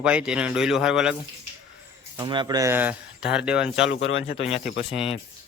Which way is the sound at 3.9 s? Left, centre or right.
Left.